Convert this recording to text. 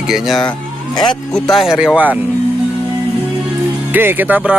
IG-nya @kutaheriawan. Oke, kita